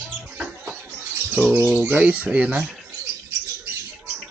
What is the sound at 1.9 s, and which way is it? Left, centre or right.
Speech, right.